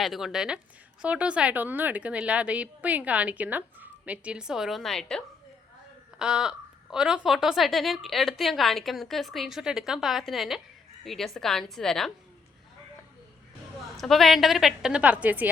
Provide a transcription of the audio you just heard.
ആയതുകൊണ്ട് തന്നെ ഫോട്ടോസായിട്ടൊന്നും എടുക്കുന്നില്ല. അത് ഇപ്പം ഞാൻ കാണിക്കുന്ന മെറ്റീരിയൽസ് ഓരോന്നായിട്ട് ഓരോ ഫോട്ടോസായിട്ട് തന്നെ എടുത്ത് ഞാൻ കാണിക്കാം. നിങ്ങൾക്ക് സ്ക്രീൻഷോട്ട് എടുക്കാൻ പാകത്തിന് തന്നെ വീഡിയോസ് കാണിച്ചു തരാം. അപ്പോൾ വേണ്ടവർ പെട്ടെന്ന് പർച്ചേസ് ചെയ്യുക.